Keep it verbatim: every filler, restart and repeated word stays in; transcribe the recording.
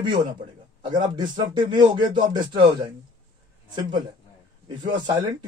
भी होना पड़ेगा। अगर आप डिस्ट्रप्टिव नहीं होगे तो आप डिस्ट्रॉय हो जाएंगे। सिंपल है। If you are silent.